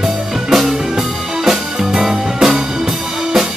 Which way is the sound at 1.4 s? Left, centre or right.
Centre.